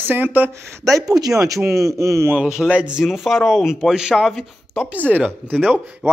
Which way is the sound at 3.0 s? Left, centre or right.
Centre.